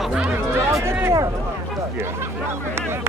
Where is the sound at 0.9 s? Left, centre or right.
Right.